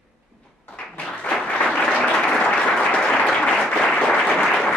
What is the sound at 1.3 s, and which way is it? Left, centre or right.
Applause, centre.